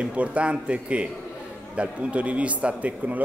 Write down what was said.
È importante che dal punto di vista tecnologico.